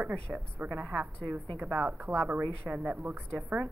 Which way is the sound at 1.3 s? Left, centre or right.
Right.